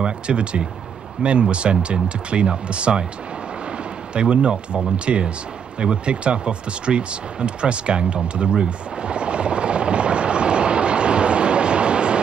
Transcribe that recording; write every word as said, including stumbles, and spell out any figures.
Activity. Men were sent in to clean up the site. They were not volunteers. They were picked up off the streets and press-ganged onto the roof.